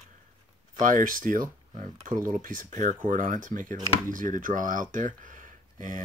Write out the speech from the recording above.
Firesteel. I put a little piece of paracord on it to make it a little easier to draw out there. And